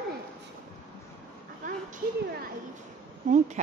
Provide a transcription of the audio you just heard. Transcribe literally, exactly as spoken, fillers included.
I found a kiddie ride. Okay.